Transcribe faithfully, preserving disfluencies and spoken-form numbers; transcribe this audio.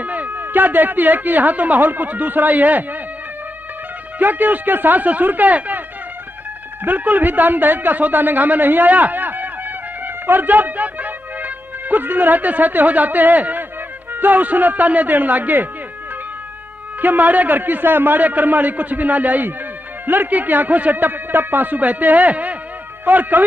क्या देखती है कि यहाँ तो माहौल कुछ दूसरा ही है, क्योंकि उसके सास ससुर के बिल्कुल भी दान दहेज का सौदा निगाह में नहीं आया। और जब कुछ दिन रहते सहते हो जाते हैं तो उसने ताने देने लग गए कि माड़े घर की सह माड़े कर्माली कुछ भी ना लाई। लड़की की आंखों से टप टप आंसू बहते हैं और कवि।